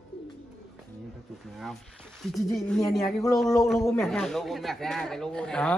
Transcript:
Nhìn ta chụp nào. Chị nè nè cái logo mẹt nha. Cái logo mẹt nha, cái logo này. Đó.